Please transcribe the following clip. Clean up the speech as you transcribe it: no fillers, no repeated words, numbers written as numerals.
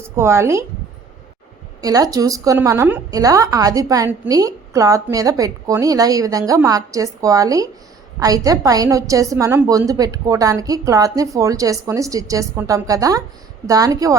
చూసుకోవాలి. ఇలా చూసుకొని మనం ఇలా ఆది ప్యాంట్ని క్లాత్ మీద పెట్టుకొని ఇలా ఈ విధంగా మార్క్ చేసుకోవాలి. అయితే పైన వచ్చేసి మనం బొందు పెట్టుకోవడానికి క్లాత్ని ఫోల్డ్ చేసుకొని స్టిచ్ చేసుకుంటాం కదా, దానికి.